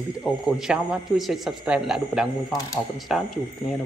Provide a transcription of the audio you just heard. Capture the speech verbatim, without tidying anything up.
វីដេអូកូនចៅបាទជួយចុច Subscribe ដាក់រូបកណ្ដឹងមួយផងអរគុណច្រើនជួបគ្នានៅ។